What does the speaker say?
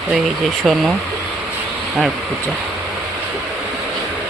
তো এই যে সোনু আর পূজা।